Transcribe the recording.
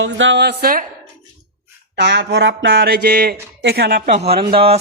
দেওয়া আছে। তারপর আপনার এই যে এখানে আপনার হরেন দেওয়া।